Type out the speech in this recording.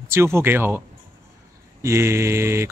招呼幾好，而。